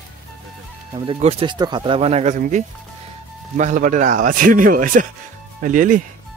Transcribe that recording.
हामीले गोठ चाहिँ यस्तो खतरा बनाएको छौँ कि माथिल्लोपट्टि हावा छिर्ने भएछ अलिअलि।